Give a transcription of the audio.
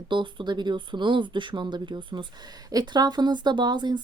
Dostu da biliyorsunuz, düşmanı da biliyorsunuz. Etrafınızda bazı